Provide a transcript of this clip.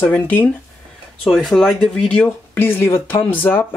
17. So if you like the video, please leave a thumbs up.